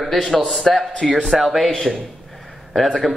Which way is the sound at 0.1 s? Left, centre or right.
Centre.